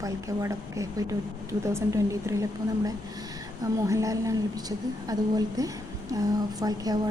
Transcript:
ഫാൽക്കെ അവാർഡൊക്കെ ഇപ്പോൾ 2023-ലിപ്പോൾ നമ്മുടെ മോഹൻലാലിനാണ് ലഭിച്ചത്. അതുപോലത്തെ ഫാൽക്കെ അവാർഡ്.